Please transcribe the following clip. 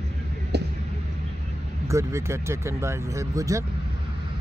Good wicket taken by Zohaib Gujjar.